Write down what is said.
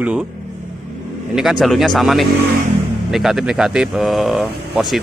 Dulu. Ini kan jalurnya sama nih, negatif negatif, positif.